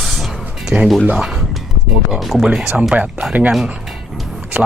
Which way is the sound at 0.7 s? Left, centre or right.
Centre.